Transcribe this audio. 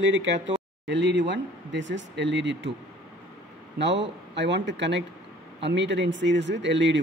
LED cathode, LED1, this is LED2. Now I want to connect ammeter in series with LED.